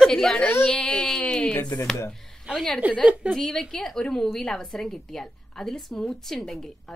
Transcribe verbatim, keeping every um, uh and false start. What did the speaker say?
ശരിയാണ്. Yes. രണ്ട് രണ്ട്. അപ്പൊ ഞാൻ അടുത്തത്, ജീവയ്ക്ക് ഒരു മൂവിയിൽ അവസരം കിട്ടിയാൽ അതിൽ സ്മൂച്ച് ഉണ്ടെങ്കിൽ.